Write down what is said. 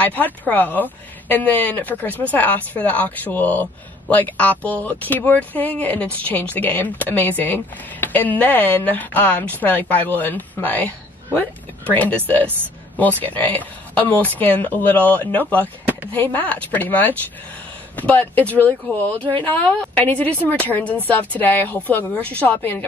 iPad Pro, and then for Christmas I asked for the actual like Apple keyboard thing, and it's changed the game. Amazing. And then just my like Bible and my, what brand is this? Moleskine, right? A Moleskine little notebook. They match pretty much. But it's really cold right now. I need to do some returns and stuff today. Hopefully I'll go grocery shopping and get